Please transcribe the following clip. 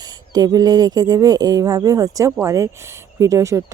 টেবিলে রেখে দেবে। এইভাবে হচ্ছে পরের ভিডিও শ্যুটটা।